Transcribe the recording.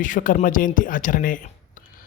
ವಿಶ್ವಕರ್ಮ ಜಯಂತಿ ಆಚರಣೆ.